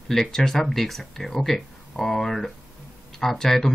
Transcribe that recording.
Lectures आप देख सकते हैं। ओके, और आप चाहे तो।